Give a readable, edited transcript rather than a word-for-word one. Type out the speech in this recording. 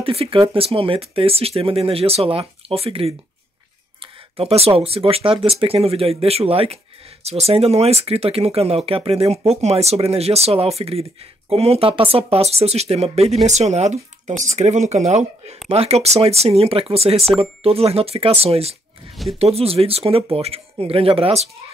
Gratificante nesse momento ter esse sistema de energia solar off-grid. Então, pessoal, se gostaram desse pequeno vídeo aí, deixa o like. Se você ainda não é inscrito aqui no canal, quer aprender um pouco mais sobre energia solar off-grid, como montar passo a passo o seu sistema bem dimensionado, então se inscreva no canal, marque a opção aí de sininho para que você receba todas as notificações de todos os vídeos quando eu posto. Um grande abraço.